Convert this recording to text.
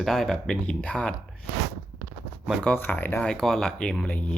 ได้แบบเป็นหินธาตุ มันก็ขายได้ก้อนละ M อะไรอย่างนี้